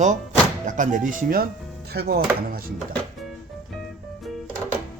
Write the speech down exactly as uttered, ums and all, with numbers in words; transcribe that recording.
약간 내리시면 탈거가 가능하십니다.